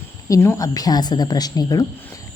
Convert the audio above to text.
ಇನ್ನು ಅಭ್ಯಾಸದ ಪ್ರಶ್ನೆಗಳು.